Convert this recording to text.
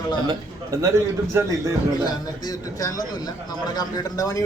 എന്നാലും YouTube channel ഇല്ലായിരുന്നു. ഇല്ല, അങ്ങനത്തെ യൂട്യൂബ് ചാനലൊന്നും ഇല്ല. നമ്മുടെ കമ്പ്യൂട്ടറിന്റെ പണി.